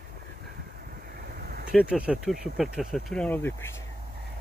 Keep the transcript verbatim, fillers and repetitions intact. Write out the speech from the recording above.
Trei trăsături, super trăsături, am luat doi pești.